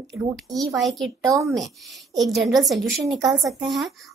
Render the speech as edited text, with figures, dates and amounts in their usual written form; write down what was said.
Root E Y के term में एक जनरल सोल्यूशन निकाल सकते हैं।